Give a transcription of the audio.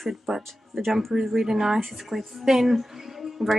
But the jumper is really nice. It's quite thin, very